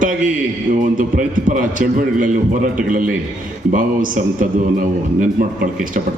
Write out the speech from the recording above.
ಒಟ್ಟಾಗಿ ಈ ಒಂದು ಪ್ರಗತಿಪರ ಚಳವಳಿಗಳಲ್ಲಿ, ಹೋರಾಟಗಳಲ್ಲಿ ಭಾಗವಹಿಸುವಂಥದ್ದು ನಾವು ನೆನಪು ಮಾಡ್ಕೊಳ್ಳೋಕೆ ಇಷ್ಟಪಡ್ತೀವಿ.